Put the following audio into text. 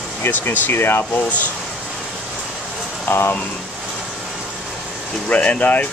You guys can see the apples, the red endive.